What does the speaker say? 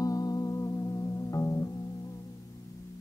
(no speech)